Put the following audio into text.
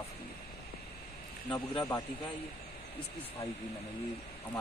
की। नवग्रह वाटिका है ये, इसकी सफाई की मैंने। ये हमारे।